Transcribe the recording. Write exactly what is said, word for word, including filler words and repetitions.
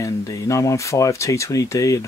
And the nine one five T twenty D and